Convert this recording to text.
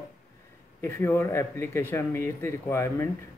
If your application meets the requirement,